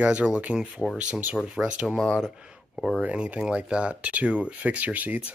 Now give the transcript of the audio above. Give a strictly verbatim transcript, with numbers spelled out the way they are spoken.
You guys are looking for some sort of Restomod or anything like that to fix your seats,